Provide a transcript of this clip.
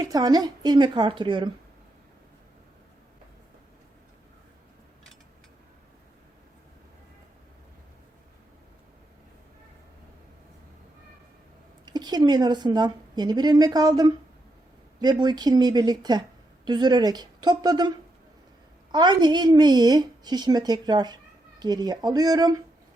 Bir tane ilmek artırıyorum. İki ilmeğin arasından yeni bir ilmek aldım ve bu iki ilmeği birlikte düz örerek topladım. Aynı ilmeği şişime tekrar geriye alıyorum.